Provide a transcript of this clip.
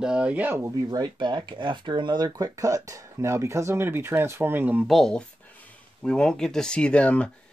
Yeah, we'll be right back after another quick cut. Now, because I'm going to be transforming them both, we won't get to see them.